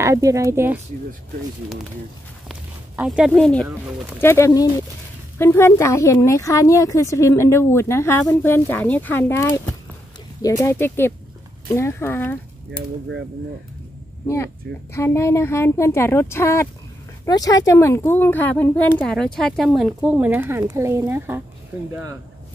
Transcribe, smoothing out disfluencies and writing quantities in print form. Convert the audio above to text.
I'll be right there. See this crazy one here. Just a minute. I don't know what this Just a minute. เพื่อนๆจ๋าเห็นไหมคะเนี่ยคือ shrimp underwood นะคะ เพื่อนๆจ๋าเนี่ยทานได้ เดี๋ยวได้จะเก็บนะคะ Yeah, we'll grab them up. เนี่ย Too. ทานได้นะคะเพื่อนๆจ๋ารสชาติจะเหมือนกุ้งค่ะ เพื่อนๆจ๋ารสชาติจะเหมือนกุ้งเหมือนอาหารทะเลนะคะ Kunda.